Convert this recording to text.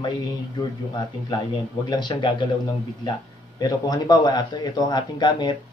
Mai-injured yung ating client. Huwag lang siyang gagalaw ng bigla. Pero kung halimbawa, ito ang ating gamit,